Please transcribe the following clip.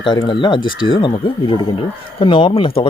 കാര്യങ്ങളെല്ലാം അഡ്ജസ്റ്റ് ചെയ്ത് നമുക്ക് വീഡിയോ എടുക്കേണ്ടി വരും. ഇപ്പോൾ നോർമൽ.